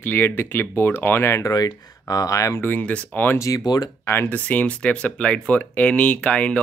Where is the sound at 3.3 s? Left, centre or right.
Left.